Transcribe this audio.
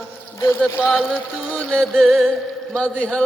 দে দে পাল তুলে দে মাঝি।